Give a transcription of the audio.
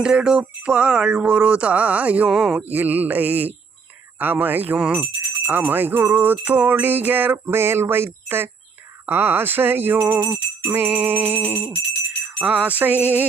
ஈன்றெடுப்பாள் ஒரு தாயும் இல்லை. அமையும் அமையுறு தோழியர் மேல் வைத்த ஆசையும் மே ஆசை.